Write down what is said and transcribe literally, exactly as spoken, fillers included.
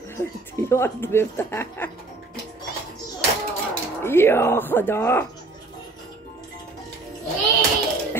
یاد گرفته. یا خدا.